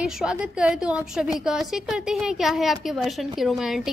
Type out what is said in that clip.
स्वागत करती हूँ आप सभी का। चेक करते हैं क्या है आपके पर्सन की रोमांटिक।